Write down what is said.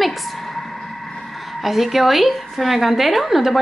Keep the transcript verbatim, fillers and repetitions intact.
Mix. Así que hoy, F M Cantero, no te